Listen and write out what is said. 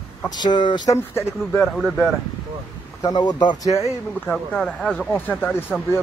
خاطش شتا مفت عليك البارح ولا البارح، كنت أنا والدار تاعي من قلت لها على حاجة ancien تاع les.